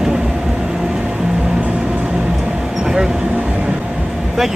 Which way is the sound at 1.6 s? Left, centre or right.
Right.